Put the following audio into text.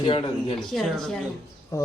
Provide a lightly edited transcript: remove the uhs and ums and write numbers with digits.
शेरडात गेले.